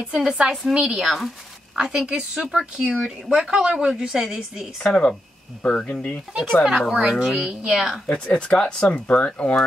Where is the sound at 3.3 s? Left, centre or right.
Right.